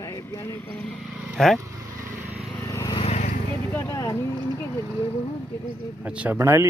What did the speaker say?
है? अच्छा, बना ली।